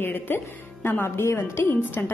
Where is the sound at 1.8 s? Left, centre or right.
Left.